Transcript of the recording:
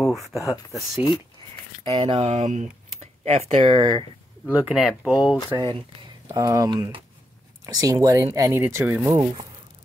The seat, and after looking at bolts and seeing what I needed to remove,